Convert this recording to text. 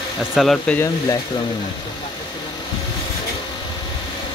আর সালোয়ার পেয়ে যাবেন ব্ল্যাক রঙের মধ্যে।